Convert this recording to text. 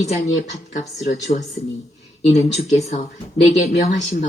휘장의 밭값으로 주었으니 이는 주께서 내게 명하신 바.